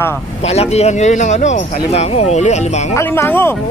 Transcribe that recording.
Palakihan ngayon ng ano, alimango, huli, alimango. Alimango.